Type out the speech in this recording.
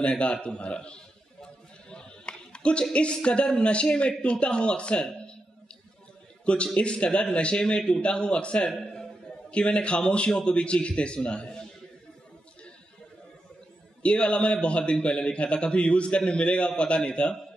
गुनहगार तुम्हारा। कुछ इस कदर नशे में टूटा हूं अक्सर, कुछ इस कदर नशे में टूटा हूं अक्सर कि मैंने खामोशियों को भी चीखते सुना है। ये वाला मैंने बहुत दिन पहले लिखा था, कभी यूज करने मिलेगा पता नहीं था।